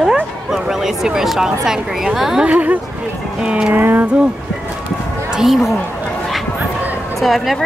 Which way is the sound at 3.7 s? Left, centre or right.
Right.